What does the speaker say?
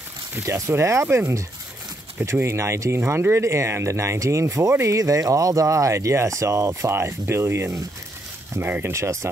But guess what happened? Between 1900 and 1940, they all died. Yes, all 5 billion American chestnut.